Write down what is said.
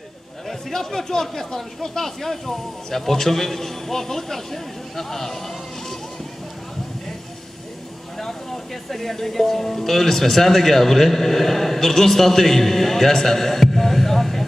Сега почва оркестъра, виж, какво става сега вече? Сега почваме. Ortalık karışıyor. Orkestra yerine geçin. Öyle ismi. Sen de gel buraya. Durdun statüye gibi. Gel sen de.